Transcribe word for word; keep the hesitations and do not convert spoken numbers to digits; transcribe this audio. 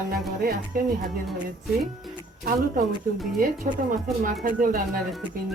রান্নাঘরে আজকে আমি হাজির হয়েছি আলু টমেটো দিয়ে ছোট মাছের মাখা ঝোল রান্নার রেসিপি।